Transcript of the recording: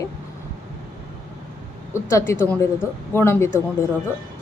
ಉತ್ತತ್ತಿ ತೊಗೊಂಡಿರೋದು, ಗೋಡಂಬಿ ತೊಗೊಂಡಿರೋದು.